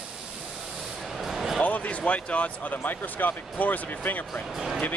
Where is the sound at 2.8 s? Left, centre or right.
Left.